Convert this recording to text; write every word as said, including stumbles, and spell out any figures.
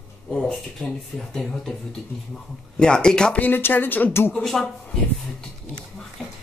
Oh, ist der kleine Pferd, der hört, der wird das nicht machen. Ja, ich hab eh eine Challenge und du. Guck mich mal. Der wird das nicht machen.